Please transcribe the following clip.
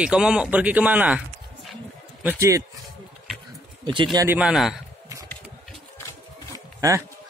Kamu mau pergi kemana? Masjid. Masjidnya di mana? Hah?